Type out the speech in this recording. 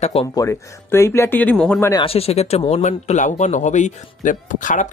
কম পড়ে। তো এই প্লেয়ারটি যদি মোহনবাগানে আসে সেক্ষেত্রে মোহনবাগান তো লাভবান হবেই, খারাপ।